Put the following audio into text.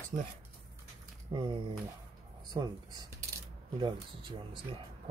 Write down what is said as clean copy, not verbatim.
ですね。ソニーです。ミラーレス一眼ですね。